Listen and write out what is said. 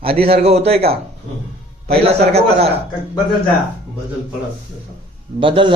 आधीसारखं होतंय का? पहिल्यासारखा त्रास? बदल जा. बदल पडत. बदल.